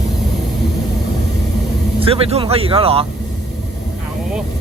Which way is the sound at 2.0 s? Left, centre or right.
Centre.